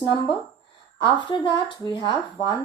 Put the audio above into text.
Number. After that we have 1.